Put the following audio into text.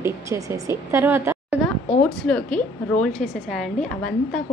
Dip చేసేసి తర్వాత ఓట్స్లోకి role చేసేసేయండి. అవంతా.